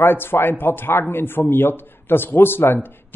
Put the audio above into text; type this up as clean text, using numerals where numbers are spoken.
Bereits vor ein paar Tagen informiert, dass Russland